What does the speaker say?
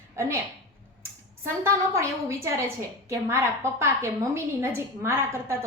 અને સંતાનો પણ એવું વિચારે છે કે મારા પપ્પા કે મમ્મીની નજીક મારા કરતાં તો.